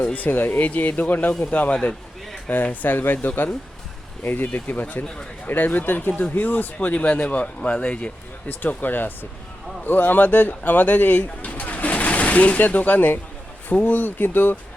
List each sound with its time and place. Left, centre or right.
0.0 s speech: left
0.3 s speech: left
1.7 s speech: centre
2.5 s speech: left
6.7 s speech: left
8.4 s speech: left